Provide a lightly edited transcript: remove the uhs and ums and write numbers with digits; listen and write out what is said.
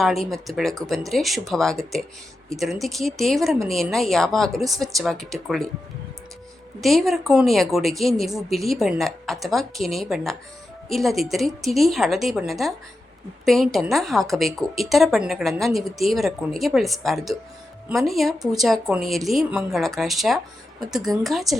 ಗಾಳಿ ಮತ್ತು ಬೆಳಕು ಬಂದರೆ ಶುಭವಾಗುತ್ತೆ. ಇದರೊಂದಿಗೆ ದೇವರ ಮನೆಯನ್ನು ಯಾವಾಗಲೂ ಸ್ವಚ್ಛವಾಗಿಟ್ಟುಕೊಳ್ಳಿ. ದೇವರ ಕೋಣೆಯ ಗೋಡೆಗೆ ನೀವು ಬಿಳಿ ಬಣ್ಣ ಅಥವಾ ಕೆನೆ ಬಣ್ಣ, ಇಲ್ಲದಿದ್ದರೆ ತಿಳಿ ಹಳದಿ ಬಣ್ಣದ ಪೇಂಟನ್ನು ಹಾಕಬೇಕು. ಇತರ ಬಣ್ಣಗಳನ್ನು ನೀವು ದೇವರ ಕೋಣೆಗೆ ಬಳಸಬಾರದು. ಮನೆಯ ಪೂಜಾ ಕೋಣೆಯಲ್ಲಿ ಮಂಗಳ ಕಲಶ ಮತ್ತು ಗಂಗಾಜಲ.